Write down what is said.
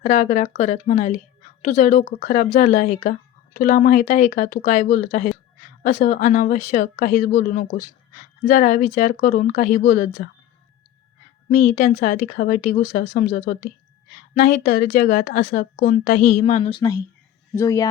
राग राग करत म्हणाले, तुझं डोकं खराब झालं आहे का? तुला माहीत आहे का तू काय बोलत आहेस? असं अनावश्यक काहीच बोलू नकोस. जरा विचार करून काही बोलत जा. मी त्यांचा दिखावटी गुस्सा समजत होते. नाहीतर जगात असा कोणताही माणूस नाही जो या.